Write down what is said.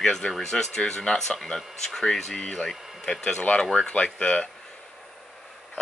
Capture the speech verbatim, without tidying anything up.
Because they're resistors, they're not something that's crazy, like that does a lot of work like the